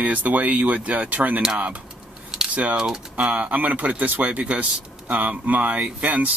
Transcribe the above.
Is the way you would turn the knob. So I'm going to put it this way because my Ventz